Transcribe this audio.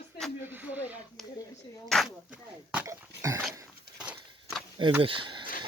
Evet.